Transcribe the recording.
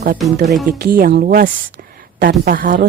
Pintu rejeki yang luas tanpa harus.